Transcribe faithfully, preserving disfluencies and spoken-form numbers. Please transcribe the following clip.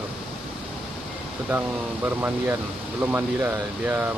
Sedang bermandian, belum mandi dah. Dia.